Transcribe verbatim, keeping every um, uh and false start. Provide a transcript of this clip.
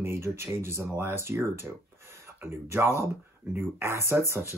Major changes in the last year or two. A new job, new assets such as